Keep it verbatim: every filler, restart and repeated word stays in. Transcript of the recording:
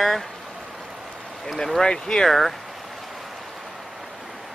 And then right here.